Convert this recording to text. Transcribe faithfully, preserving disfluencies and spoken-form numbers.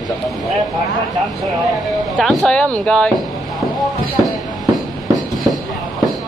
誒，排骨斬碎啊！斬水啊，唔該。